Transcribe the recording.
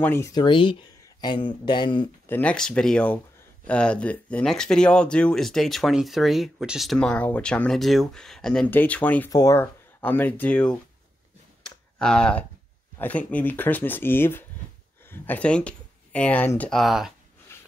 23, and then the next video, the next video I'll do is day 23, which is tomorrow, which I'm going to do, and then day 24, I'm going to do, I think maybe Christmas Eve, I think, and